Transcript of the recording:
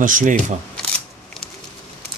Шлейфа.